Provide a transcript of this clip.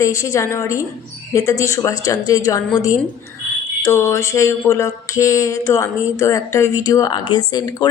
23শে জানুয়ারি নেতাজি সুভাষচন্দ্রের জন্মদিন। তো সেই উপলক্ষে তো আমি তো একটা ভিডিও আগে সেন্ড করে।